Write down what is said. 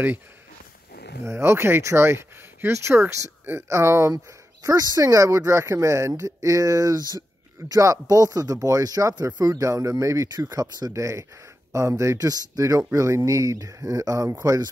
Okay, Troy, here's Turks. First thing I would recommend is drop both of the boys, drop their food down to maybe 2 cups a day. They don't really need quite as